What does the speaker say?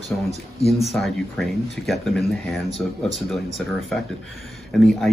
Inside Ukraine to get them in the hands of civilians that are affected. And the